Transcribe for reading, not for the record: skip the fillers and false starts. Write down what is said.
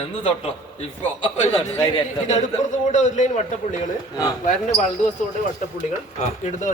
എന്ന് തൊട്ടോ ഇപ്പൊ. ഈ നടുപ്പുറത്ത് കൂടെ ഒരു ലൈൻ വട്ടപ്പുള്ളികള്, വയറിന്റെ വലതുവശത്തോടെ വട്ടപ്പുള്ളികൾ, ഇടത്.